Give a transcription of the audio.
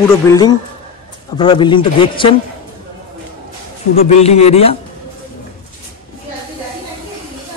পুরো বিল্ডিং, আপনারা বিল্ডিংটা দেখছেন, পুরো বিল্ডিং এরিয়া।